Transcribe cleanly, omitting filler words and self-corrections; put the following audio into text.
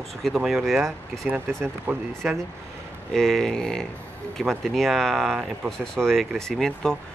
Un sujeto mayor de edad que sin antecedentes policiales, que mantenía en proceso de crecimiento.